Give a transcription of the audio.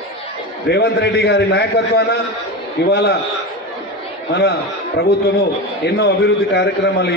రేవంత్ రెడ్డి గారి నాయకత్వాన ఇవాళ మన ప్రభుత్వము ఎన్నో అభివృద్ధి కార్యక్రమాలు.